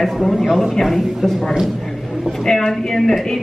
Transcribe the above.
School in Yolo County, Esparto. And in the